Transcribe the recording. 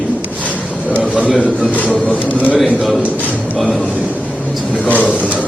పర్లేదు, 24% కానీ ఏం కాదు, బాగానే ఉంది, రికవర్ అవుతున్నారు.